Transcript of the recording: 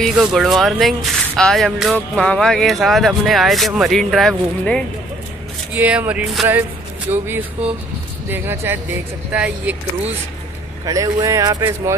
को good morning. आज हम लोग मामा के साथ अपने आए थे मरीन ड्राइव घूमने। ये है मरीन ड्राइव, जो भी इसको देखना चाहे देख सकता है। ये क्रूज़ खड़े हुए हैं यहाँ पे, स्मॉल।